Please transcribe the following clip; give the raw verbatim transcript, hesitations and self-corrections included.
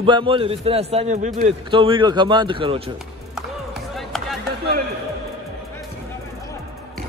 Дубай Молл, ресторан сами выберет, кто выиграл команду, короче.